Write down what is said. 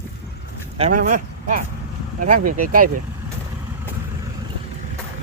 มามามามาทางพี่ใกล้ๆพี่